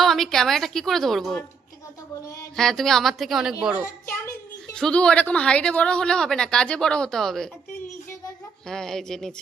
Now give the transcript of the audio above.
আমি ক্যামেরাটা কি করে ধরবো? হ্যাঁ, তুমি আমার থেকে অনেক বড়। শুধু ওরকম হাইটে বড় হলে হবে না, কাজে বড় হতে হবে। হ্যাঁ, এই যে নিচে।